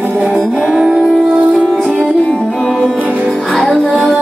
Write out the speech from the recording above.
And I want you to know I love.